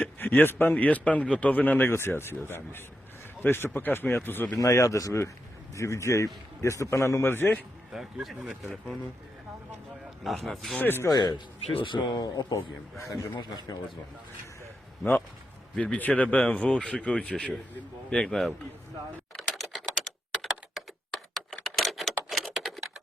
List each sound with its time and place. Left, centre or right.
0.0 s a man's voice: left
4.6 s a man's voice: left
7.9 s speech: centre
10.2 s speech: centre
10.8 s a man's voice: left
11.1 s speech: left
11.8 s speech: left
12.1 s speech: left
15.7 s speech: centre
16.0 s speech: left; by 18.5 s centre
19.4 s typing: centre
21.3 s a sound: centre